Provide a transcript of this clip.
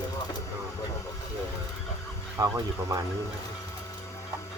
เขาก็อยู่ประมาณนี้นะ